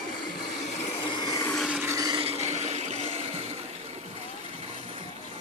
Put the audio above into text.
(no speech)